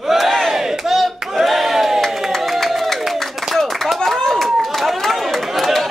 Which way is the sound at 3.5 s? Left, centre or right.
Centre.